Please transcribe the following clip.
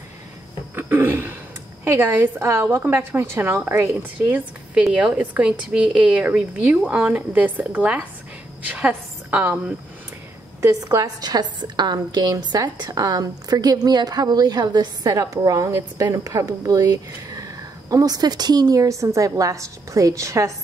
Hey guys, welcome back to my channel. Alright, in today's video it's going to be a review on this glass chess game set. Forgive me, I probably have this set up wrong. It's been probably almost 15 years since I've last played chess.